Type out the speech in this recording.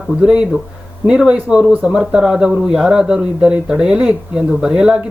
ಕುದುರೆ ಇದು. ನಿರ್ವಹಿಸುವವರು ಸಮರ್ಥರಾದವರು ಯಾರಾದರೂ ಇದ್ದರೆ ತಡೆಯಲಿ ಎಂದು ಬರೆಯಲಾಗಿತ್ತು.